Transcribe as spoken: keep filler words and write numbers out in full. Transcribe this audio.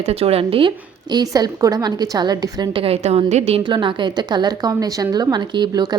అయితే చూడండి, ఈ సెల్ఫ్ కూడా మనకి చాలా డిఫరెంట్గా అయితే ఉంది. దీంట్లో నాకైతే కలర్ కాంబినేషన్లో మనకి బ్లూ కలర్.